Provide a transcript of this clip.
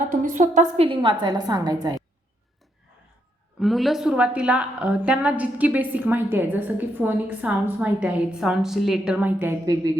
तुम्ही स्वतः स्पेलिंग वाचायला सांगायचं आहे. मुलं सुरुवातीला त्यांना जितकी बेसिक माहिती आहे, जसं की फोनिक साऊंड्स माहिती आहेत, साऊंड्सचे लेटर माहिती आहेत वेगवेगळे.